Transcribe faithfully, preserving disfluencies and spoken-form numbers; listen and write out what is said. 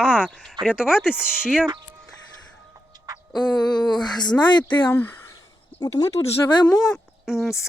А рятуватись ще, е, знаєте, от ми тут живемо м, з